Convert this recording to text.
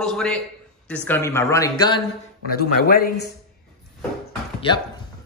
With it. This is gonna be my running gun when I do my weddings. Yep.